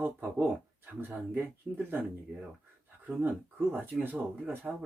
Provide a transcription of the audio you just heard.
사업하고 장사하는 게 힘들다는 얘기예요. 자, 그러면 그 와중에서 우리가 사업을